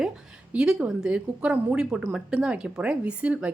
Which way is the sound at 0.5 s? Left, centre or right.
Centre.